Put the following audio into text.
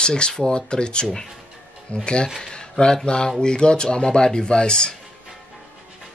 6432. Okay, right now we go to our mobile device.